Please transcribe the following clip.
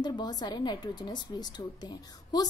अंदर बहुत सारे नाइट्रोजनस वेस्ट होते हैं। हो।